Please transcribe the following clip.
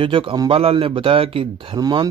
आयोजक अंबालाल ने बताया कि धर्मांध।